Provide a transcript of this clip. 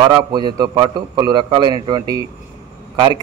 పూజతో పాటు పలు రకాలైనటువంటి కార్యక్రమాలు.